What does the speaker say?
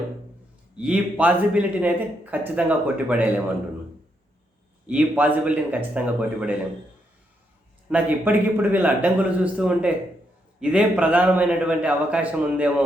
ఈ పాసిబిలిటీని అయితే ఖచ్చితంగా కొట్టిపడేయలేమంటున్నాను. ఈ పాసిబిలిటీని ఖచ్చితంగా కొట్టిపడేయలేము. నాకు ఇప్పటికిప్పుడు వీళ్ళ అడ్డంకులు చూస్తూ ఉంటే ఇదే ప్రధానమైనటువంటి అవకాశం ఉందేమో.